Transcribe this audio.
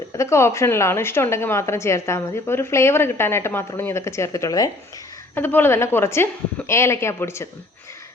അതൊക്കെ ഓപ്ഷണലാണ്, ഇഷ്ടമുണ്ടെങ്കിൽ മാത്രം ചേർത്താൽ മതി. അപ്പോൾ ഒരു ഫ്ലേവർ കിട്ടാനായിട്ട് മാത്രമാണ് ഞാൻ ഇതൊക്കെ ചേർത്തിട്ടുള്ളത്. അതുപോലെ തന്നെ കുറച്ച് ഏലക്ക പൊടിച്ചത്.